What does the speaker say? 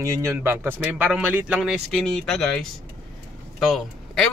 Union Bank. Tapos may parang maliit lang na eskinita, guys. To.